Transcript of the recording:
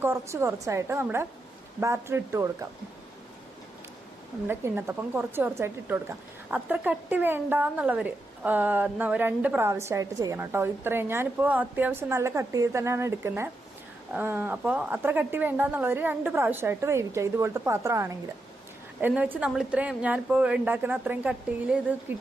കുറച്ച് കുറച്ചായിട്ട് നമ്മുടെ ബാറ്റർ ഇട്ട് കൊടുക്കാം. നമ്മുടെ കിണ്ണത്തപ്പം കുറച്ച് കുറച്ചായിട്ട് ഇട്ട് കൊടുക്കാം. അത്ര കട്ടി വേണ്ട എന്നുള്ളവർ 2 പ്രാവശ്യമായിട്ട് ചെയ്യണം കേട്ടോ. ഇത്രയും ഞാനിപ്പോൾ അത്യാവശ്യം നല്ല കട്ടിയിൽ തന്നെയാണ് എടുക്കുന്നത്. അപ്പോൾ അത്ര കട്ടി വേണ്ട എന്നുള്ളവർ 2 പ്രാവശ്യമായിട്ട് വേവിക്കുക ഇതുപോലത്തെ പാത്രമാണെങ്കിൽ. എന്ന് വെച്ച് നമ്മൾ ഇത്രയും ഞാനിപ്പോൾ ഉണ്ടാക്കുന്ന അത്രയും കട്ടിയിൽ ഇത്.